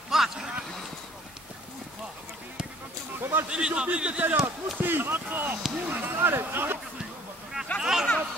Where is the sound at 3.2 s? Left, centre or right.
Right.